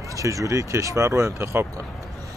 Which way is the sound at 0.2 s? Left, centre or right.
Right.